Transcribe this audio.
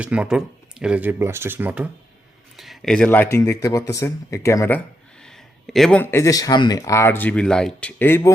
Motor, এটা যে ব্লাস্টেস motor, এই যে লাইটিং দেখতে পাচ্ছেন, এই ক্যামেরা, এবং এই যে সামনে RGB light. এবং